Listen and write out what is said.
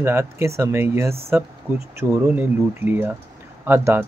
रात के समय यह सब कुछ चोरों ने लूट लिया।